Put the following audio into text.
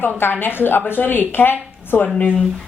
กองกลางเนี่ยคือเอาไปช่วยลีกแค่ส่วนหนึ่ง